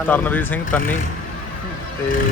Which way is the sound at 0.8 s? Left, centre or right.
Left.